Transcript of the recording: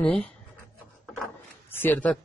Cierta.